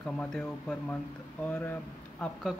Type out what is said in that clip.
कमाते हो per month और आपका।